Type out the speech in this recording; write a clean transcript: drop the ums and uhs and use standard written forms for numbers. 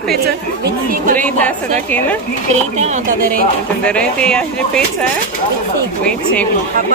Pizza? 25. 30 essa daqui, né? 30 antiaderente. Antiaderente e as de pizza é? 25. 25.